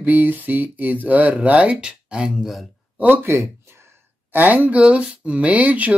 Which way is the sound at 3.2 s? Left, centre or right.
Right.